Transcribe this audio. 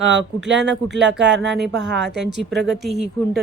कुठल्या ना कुठल्या कारणाने पहा त्यांची प्रगती ही खुंटत.